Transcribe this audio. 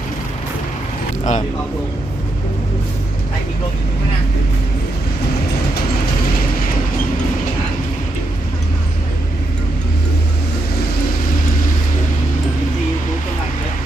อะไร ใครอีกลงอีกไหมนะ ซียูทูบกำลังเยอะ